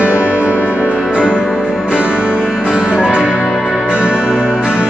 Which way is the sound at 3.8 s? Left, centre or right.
Right.